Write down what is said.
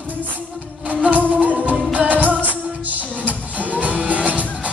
Alone in a big black horse and.